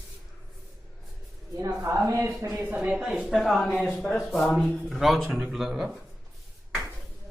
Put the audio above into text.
ఈయన కామేశ్వరి సమేత ఇష్టకామేశ్వర స్వామి. రావచ్చండి ఇక్కడ దాకా.